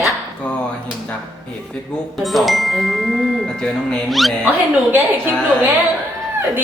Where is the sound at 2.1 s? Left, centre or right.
Centre.